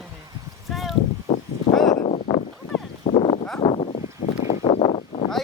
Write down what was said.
काय हो? काय झालं? हा? काय?